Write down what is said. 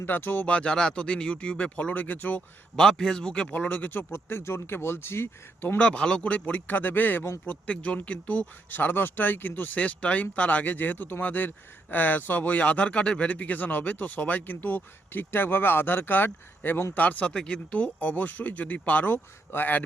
আছো বা যারা এতদিন ইউটিউবে ফলো রেখেছো বা ফেসবুকে ফলো রেখেছো, প্রত্যেকজনকে বলছি তোমরা ভালো করে পরীক্ষা দেবে এবং প্রত্যেকজন কিন্তু 10:30টায় কিন্তু শেষ টাইম। তার আগে যেহেতু তোমাদের সব ওই আধার কার্ডের ভেরিফিকেশান হবে, তো সবাই কিন্তু ঠিকঠাকভাবে আধার কার্ড এবং তার সাথে কিন্তু অবশ্যই যদি পারো।